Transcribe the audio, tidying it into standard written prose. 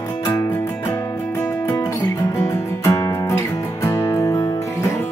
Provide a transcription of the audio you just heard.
(no speech)